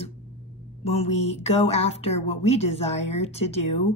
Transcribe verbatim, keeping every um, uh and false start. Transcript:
When we go after what we desire to do,